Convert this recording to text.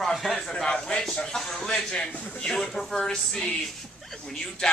Is about which religion you would prefer to see when you die.